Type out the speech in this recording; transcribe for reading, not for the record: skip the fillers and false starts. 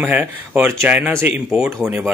है और चाइना से इंपोर्ट होने वाला।